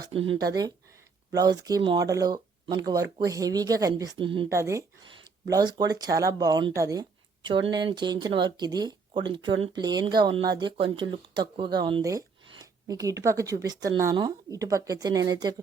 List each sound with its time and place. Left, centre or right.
0.3 s speech: centre